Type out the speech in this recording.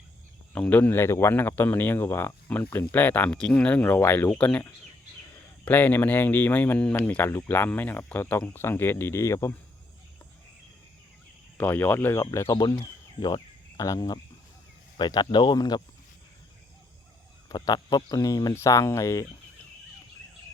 ลองเดินอะไรทุกวันนะครับต้นมันนี้ก็ว่ามันเปลี่ยนแปลตามกิ่งนะเรื่องเราไหวลูกกันเนี่ย แผลเนี่ยมันแห้งดีไหมมันมีการลุกลามไหมนะครับ ก็ต้องสังเกตดีๆครับผม ปล่อยยอดเลยครับแล้วก็บนยอดอะไรครับ ไปตัดโดมันครับ พอตัดปุ๊บนี่มันสร้างไอ้